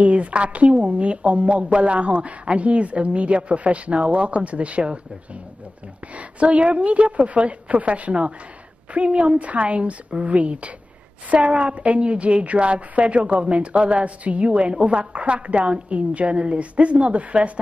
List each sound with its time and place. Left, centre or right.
0.0 s a woman's voice: right
6.1 s a woman's voice: right